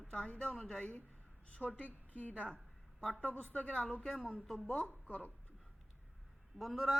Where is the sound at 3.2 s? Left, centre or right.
Left.